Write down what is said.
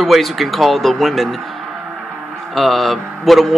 Ways you can call the women, what a